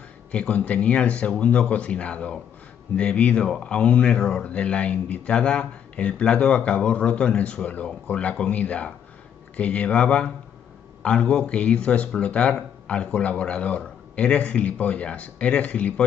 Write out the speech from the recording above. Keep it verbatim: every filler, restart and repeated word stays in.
que contenía el segundo cocinado. Debido a un error de la invitada, el plato acabó roto en el suelo, con la comida que llevaba, algo que hizo explotar al colaborador. Eres gilipollas, eres gilipollas.